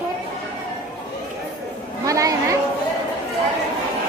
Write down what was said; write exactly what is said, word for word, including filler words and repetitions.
मला आहे ना.